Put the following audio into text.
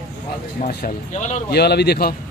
माशाल्लाह। ये वाला भी देखा।